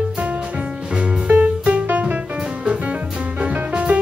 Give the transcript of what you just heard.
(no speech)